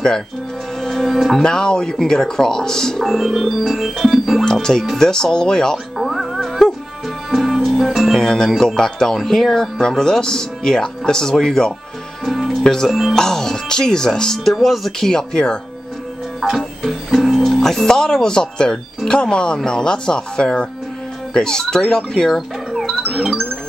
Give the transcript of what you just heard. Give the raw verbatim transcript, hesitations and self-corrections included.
Okay. Now you can get across. I'll take this all the way up. Whew. And then go back down here. Remember this? Yeah, this is where you go. Here's the... Oh, Jesus! There was the key up here. I thought it was up there. Come on now, that's not fair. Okay, straight up here.